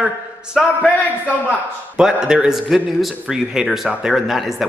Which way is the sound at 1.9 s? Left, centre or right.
Centre.